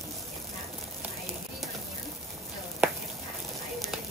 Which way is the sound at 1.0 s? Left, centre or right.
Centre.